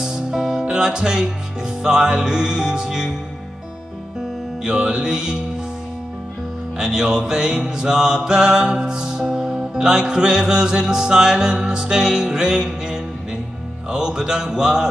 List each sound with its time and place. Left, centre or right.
0.0 s music: centre
4.6 s music: centre
6.8 s music: centre